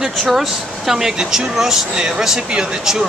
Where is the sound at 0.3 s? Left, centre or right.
Centre.